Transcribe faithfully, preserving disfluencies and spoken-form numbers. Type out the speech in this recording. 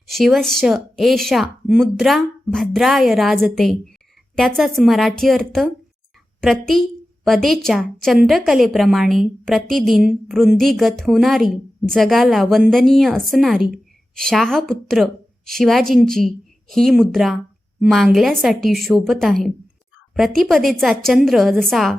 शिवस्य एषा मुद्रा भद्राय राजते. त्याचाच मराठी अर्थ, प्रतिपदेच्या चंद्रकलेप्रमाणे प्रतिदिन वृद्धिंगत होणारी, जगाला वंदनीय असणारी शाहपुत्र शिवाजींची ही मुद्रा मांगल्यासाठी शोभत आहे. प्रतिपदेचा चंद्र जसा.